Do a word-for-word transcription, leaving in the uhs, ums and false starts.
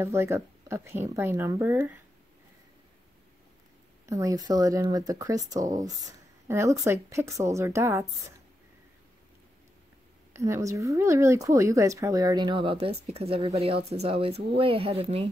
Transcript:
Of like a, a paint by number, and you fill it in with the crystals, and it looks like pixels or dots. And that was really, really cool. You guys probably already know about this because everybody else is always way ahead of me.